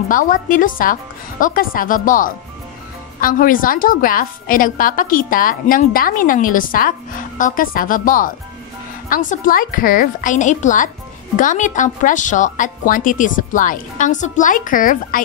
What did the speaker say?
Bawat nilusak o cassava ball. Ang horizontal graph ay nagpapakita ng dami ng nilusak o cassava ball. Ang supply curve ay naiplot gamit ang presyo at quantity supply. Ang supply curve ay